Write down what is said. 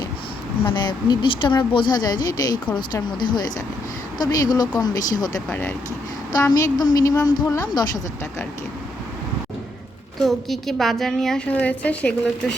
মানে নির্দিষ্ট আমরা বোঝা যায় যে এটা এই খরচটার মধ্যে হয়ে যাবে। তবে এগুলো কম বেশি হতে পারে আর কি। তো আমি একদম মিনিমাম ধরলাম 10,000 টাকা আর কি। তো কি কি বাজার নিয়ে আসা হয়েছে সেগুলো একটু।